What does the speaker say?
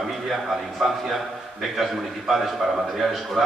Familia, a la infancia, becas municipales para material escolar.